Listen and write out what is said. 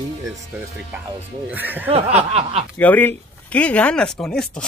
Destripados, ¿no? Gabriel, ¿qué ganas con esto?